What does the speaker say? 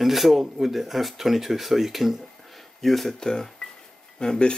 And this is all with the F22, so you can use it basically.